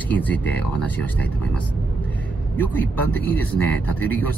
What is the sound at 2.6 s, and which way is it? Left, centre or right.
Speech, centre.